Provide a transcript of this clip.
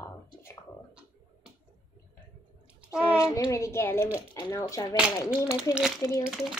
It's cool. So I didn't really get an ultra rare like me in my previous videos.